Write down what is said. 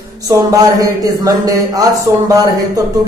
सोमवार है, it is Monday, आज सोमवार है तो।